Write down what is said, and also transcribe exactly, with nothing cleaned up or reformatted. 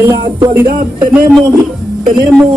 En la actualidad tenemos, tenemos.